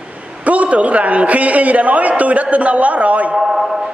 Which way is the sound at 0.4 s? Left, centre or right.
Right.